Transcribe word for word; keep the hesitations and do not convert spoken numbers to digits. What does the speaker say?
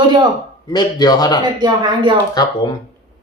ตัวเดียว เม็ดเดียวเท่านั้น เม็ดเดียวหางเดียว ครับผม